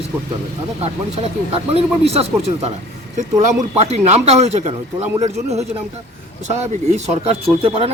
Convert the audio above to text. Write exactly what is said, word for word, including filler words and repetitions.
করতে হবে। তাদের কাটমানি ছাড়া কেউ, কাটমানির উপর বিশ্বাস করছে তো তারা। সেই তোলামূল পার্টির নামটা হয়েছে কেন? তোলামূলের জন্য হয়েছে নামটা। তো স্বাভাবিক, এই সরকার চলতে পারে না।